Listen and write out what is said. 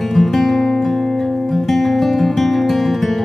(no speech)